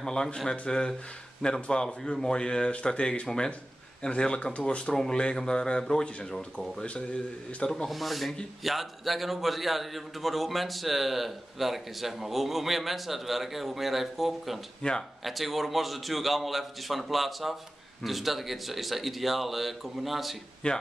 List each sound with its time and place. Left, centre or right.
0.0 s speech: centre
7.7 s a man's voice: centre
14.8 s speech: centre
15.2 s a man's voice: centre
20.6 s speech: left